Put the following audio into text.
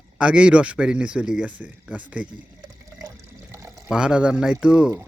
আগেই রস পেরিয়ে নিয়ে চলে গেছে গাছ থেকে। পাহারাদার নাই তো।